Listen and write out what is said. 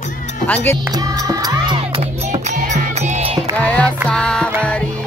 अंकित गया सावरी।